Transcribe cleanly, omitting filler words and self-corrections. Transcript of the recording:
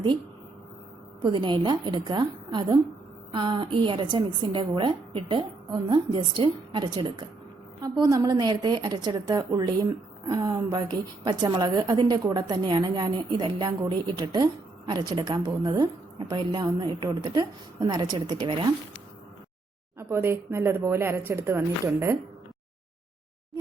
പുതിനയില എടുക്കുക. അതും ഈ അരച്ച മിക്സിന്റെ കൂടെ ഇട്ട് ഒന്ന് ജസ്റ്റ് അരച്ചെടുക്കുക. അപ്പോൾ നമ്മൾ നേരത്തെ അരച്ചെടുത്ത ഉള്ളിയും ബാക്കി പച്ചമുളക് അതിന്റെ കൂടെ തന്നെയാണ് ഞാൻ ഇതെല്ലാം കൂടി ഇട്ടിട്ട് അരച്ചെടുക്കാൻ പോകുന്നത്. അപ്പോൾ എല്ലാം ഒന്ന് ഇട്ട് കൊടുത്തിട്ട് ഒന്ന് അരച്ചെടുത്തിട്ട് വരാം. അപ്പോൾ അതേ നല്ലതുപോലെ അരച്ചെടുത്ത് വന്നിട്ടുണ്ട്.